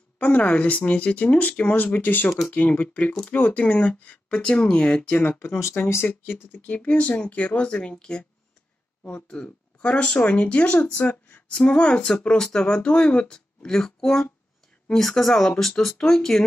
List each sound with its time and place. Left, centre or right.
0.2 s speech: left
6.0 s speech: left; by 16.4 s centre